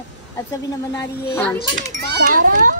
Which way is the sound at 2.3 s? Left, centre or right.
Right.